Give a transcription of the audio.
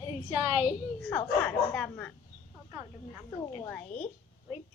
ใช่ ขาวขาวดำดำๆอ่ะ เขาเก่าดำๆ สวย เฮ้ย